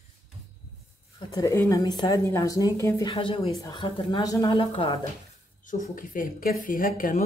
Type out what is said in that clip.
خاطر أنا ما يساعدني العجنان كان في حاجة واسعة، خاطر نعجن على قاعدة. شوفوا كيفاه بكفي هكا.